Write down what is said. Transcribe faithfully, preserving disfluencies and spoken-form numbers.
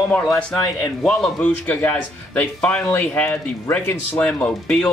Walmart last night, and Wallabushka, guys, they finally had the Wrekkin' Slam Mobile.